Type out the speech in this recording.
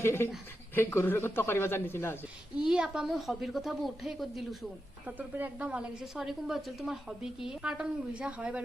এই গৰুৰ লগত টকাৰি বাজাৰ নিচিনা হৈছে। ই আপা, মই হবিৰ কথা বহুত ঠাই ক'ত দিলোচোন। তাতৰ পৰা একদম ভাল লাগিছে। চৰি, কোনোবা হৈছিল। তোমাৰ হবি কি? কাৰ্টুন ঘূৰিছা হয় বাৰু।